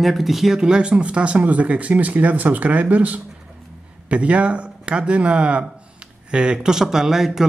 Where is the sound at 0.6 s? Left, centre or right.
Centre.